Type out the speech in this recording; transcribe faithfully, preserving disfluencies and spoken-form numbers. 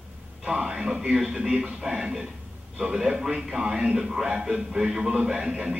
Time appears to be expanded so that every kind of rapid visual event can be